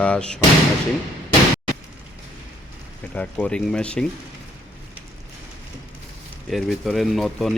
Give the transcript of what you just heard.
Short machine, এটা কোরিং machine. এর ভিতরে নতুন।